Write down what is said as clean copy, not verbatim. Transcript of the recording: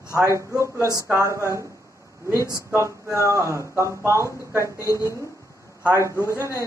Hydro plus carbon means compound containing hydrogen.